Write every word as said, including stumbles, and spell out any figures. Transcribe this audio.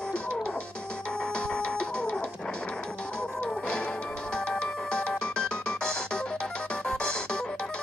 (no speech)